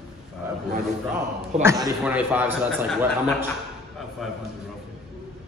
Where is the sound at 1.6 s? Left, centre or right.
Centre.